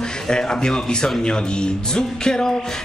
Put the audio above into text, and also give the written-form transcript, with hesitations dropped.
Abbiamo bisogno di zucchero,